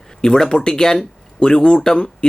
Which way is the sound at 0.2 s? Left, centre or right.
Centre.